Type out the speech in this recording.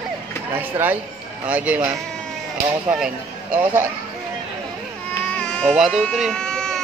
Last try. Okay, game ha. Ako sa akin. Ako sa akin. Oh, 1, 2, 3.